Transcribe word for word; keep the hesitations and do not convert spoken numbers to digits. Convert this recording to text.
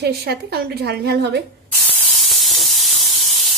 এর সাথে, কারণ একটু ঝাল ঝাল হবে।